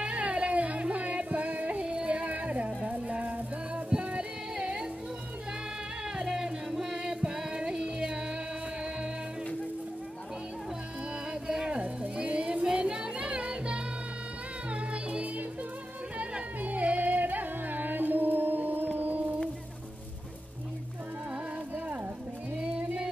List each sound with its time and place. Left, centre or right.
0.0 s music: right
6.1 s music: centre
11.4 s music: centre
11.8 s music: right
16.6 s carnatic music: right
18.9 s music: right